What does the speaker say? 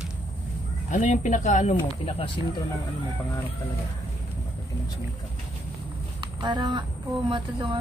Ano yung pinaka ano mo, pinaka sentro ng ano mo, pangarap talaga? Bakit ka nagsumikap? Para nga po matulungan.